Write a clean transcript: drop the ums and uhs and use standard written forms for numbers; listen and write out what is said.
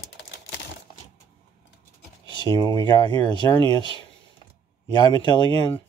See what we got here. Xerneas. Yveltal again.